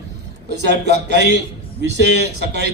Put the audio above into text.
पण साहेब, काही विषय सकाळी.